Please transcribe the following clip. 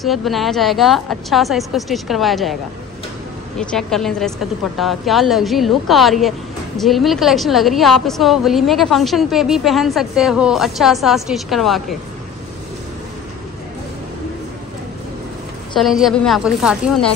खूबसूरत बनाया जाएगा, अच्छा सा इसको स्टिच करवाया जाएगा। ये चेक कर लें ज़रा इसका दुपट्टा, क्या लग्जरी लुक आ रही है, झिलमिल कलेक्शन लग रही है। आप इसको वलीमे के फंक्शन पे भी पहन सकते हो अच्छा सा स्टिच करवा के। चलें जी, अभी मैं आपको दिखाती हूँ।